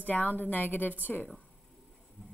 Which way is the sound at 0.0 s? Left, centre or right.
Left.